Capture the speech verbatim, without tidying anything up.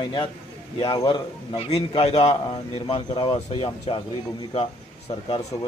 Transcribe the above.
महिन्यात यावर नवीन कायदा निर्माण करावा असंही आमची आग्रही भूमिका सरकारसोबत.